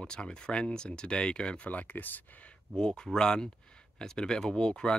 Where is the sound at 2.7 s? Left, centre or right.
Centre.